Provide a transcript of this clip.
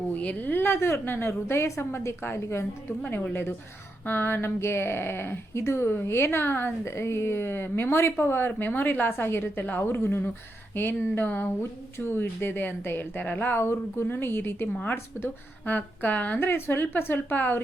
ಎಲ್ಲದು ನನ್ನ ಹೃದಯ ಸಂಬಂಧಿ ಕಾಯಿಲೆಗಳಂತೂ ತುಂಬಾ ಒಳ್ಳೆಯದು. ನಮಗೆ ಇದು ಏನ ಈ memory power, memory loss ಆಗಿರುತ್ತಲ್ಲ ಅವ್ರಿಗೂ, ಏನು ಹುಚ್ಚು ಹಿಡ್ದಿದೆ ಅಂತ ಹೇಳ್ತಾರಲ್ಲ, ಅವ್ರಿಗೂ ಈ ರೀತಿ ಮಾಡಿಸ್ಬೋದು. ಅಂದರೆ ಸ್ವಲ್ಪ ಸ್ವಲ್ಪ ಅವ್ರಿಗೆ.